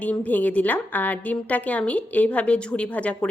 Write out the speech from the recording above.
ডিম ভেঙে দিলাম। আর ডিমটাকে আমি এইভাবে ঝুরি ভাজা করে।